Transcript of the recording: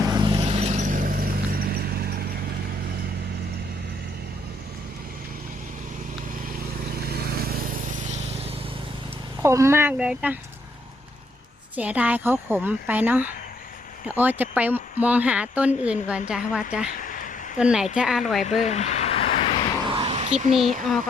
ขมมากเลยจ้ะ เสียดายเขาขมไปเนาะ เดี๋ยวอ้อจะไปมองหาต้นอื่นก่อนจ้ะว่าจะ ต้นไหนจะอร่อยเบ้าง คลิปนี้อ้อก็